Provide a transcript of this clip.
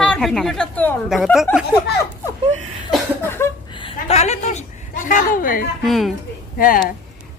দেখো তো। তাহলে তো স্বাদ হবে। হ্যাঁ।